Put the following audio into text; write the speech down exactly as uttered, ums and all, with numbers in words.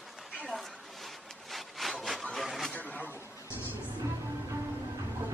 그런 행태를 하고. 지시했습니다.